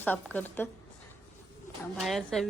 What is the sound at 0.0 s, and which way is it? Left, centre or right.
Speech, centre.